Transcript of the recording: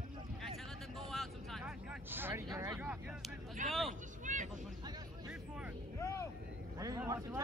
Guys, I let them go out sometimes. Ready, ready. Let's go.